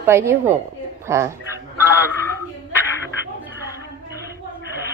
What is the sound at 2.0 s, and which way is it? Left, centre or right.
Speech, centre.